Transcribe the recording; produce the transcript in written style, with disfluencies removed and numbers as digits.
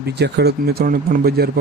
બીજા ખેડૂત મિત્રોને પણ બજાર.